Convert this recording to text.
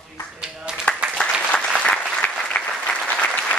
Please stand up.